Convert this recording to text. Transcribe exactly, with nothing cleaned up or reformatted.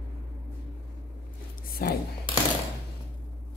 Sai.